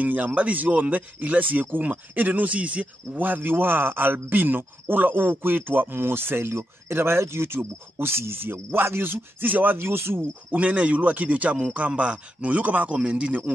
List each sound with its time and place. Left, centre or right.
0.0 s speech: right
10.5 s speech: right